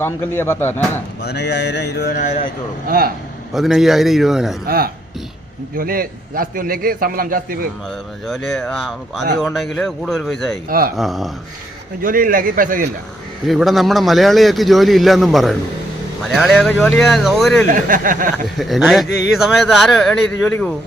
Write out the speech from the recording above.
काम के लिए बताना है ना। 15,000 20,000 അയച്ചു കൊടുക്കും. हाँ। 15,000 20,000. हाँ, ജോലി ജാസ്തി ഉണ്ടെങ്കിൽ ശമ്പളം ജാസ്തി. ജോലി അധികം ഉണ്ടെങ്കിൽ കൂടുതൽ പൈസ ആയിരിക്കും. ആ. ആ. ജോലി ഇല്ലെങ്കിൽ പൈസ ഇല്ല. പിന്നെ ഇവിടെ നമ്മുടെ മലയാളികൾക്ക് ജോലി ഇല്ലെന്നും പറയണു. മലയാളിയൊക്കെ ജോലി ചെയ്യാൻ സൗകര്യമില്ല. എങ്ങനെ? ഈ സമയത്ത് ആര് എണീറ്റ് ജോലിക്ക് പോകും?